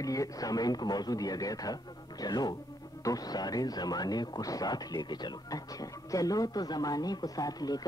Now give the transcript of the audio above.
लिए सामईन को मौजू दिया गया था, चलो तो सारे जमाने को साथ लेके चलो। अच्छा, चलो तो जमाने को साथ लेकर।